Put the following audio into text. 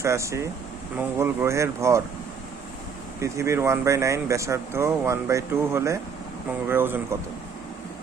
আসি, মঙ্গল গ্রহের ভর পৃথিবীর 1/9, ব্যাসার্ধ 1/2 হলে মঙ্গল গ্রহের ওজন কত?